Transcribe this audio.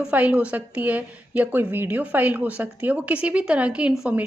File हो सकती है या कोई वीडियो फाइल हो सकती है, वो किसी भी तरह की इंफॉर्मेशन।